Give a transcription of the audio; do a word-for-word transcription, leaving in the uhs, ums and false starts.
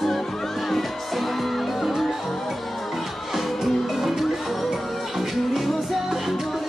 그리워서.